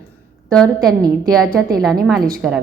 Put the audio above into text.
तर त्यांनी तिळाच्या तेलाने मालिश करावी.